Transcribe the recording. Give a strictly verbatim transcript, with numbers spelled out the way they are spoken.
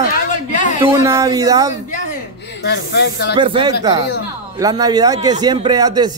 Tu Navidad perfecta. La Perfecta. La Navidad que siempre has deseado.